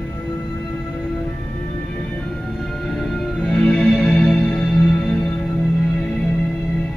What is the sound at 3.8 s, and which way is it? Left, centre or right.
Music, centre.